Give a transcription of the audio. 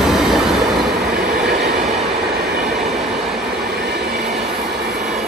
(no speech)